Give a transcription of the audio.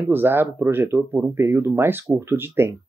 Usar o projetor por um período mais curto de tempo.